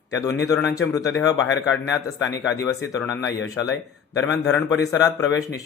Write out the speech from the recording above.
त्या दोन्ही तरुणांचे मृतदेह बाहेर काढण्यात स्थानिक आदिवासी तरुणांना यश आलंय. दरम्यान धरण परिसरात प्रवेश.